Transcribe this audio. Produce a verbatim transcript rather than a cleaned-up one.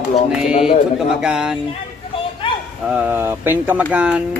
ในชุดกรรมการ เอ่อเป็นกรรมการ